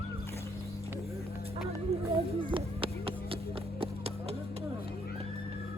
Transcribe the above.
Abim buraya.